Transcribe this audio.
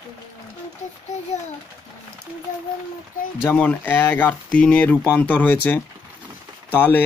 যেমন 1 আর 3-এ রূপান্তর হয়েছে। তাহলে।